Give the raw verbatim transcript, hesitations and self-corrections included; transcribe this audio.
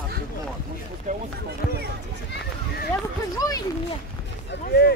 Я выхожу или нет?